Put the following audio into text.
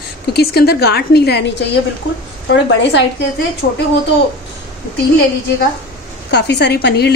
क्योंकि इसके अंदर गांठ नहीं रहनी चाहिए बिल्कुल। थोड़े बड़े साइज के थे, छोटे हो तो 3 ले लीजिएगा। काफ़ी सारी पनीर।